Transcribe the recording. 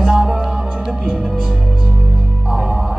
Sonata to the beat.